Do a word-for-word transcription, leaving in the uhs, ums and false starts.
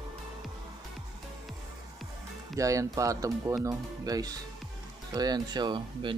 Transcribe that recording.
Giant fathom ko, no guys. So ayan siya, oh. Ganyan.